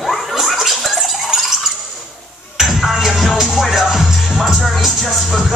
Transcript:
I am no quitter. My journey's just begun.